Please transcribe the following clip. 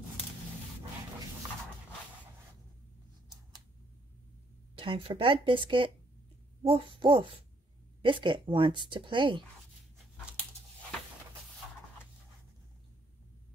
Time for bed, Biscuit. Woof, woof. Biscuit wants to play.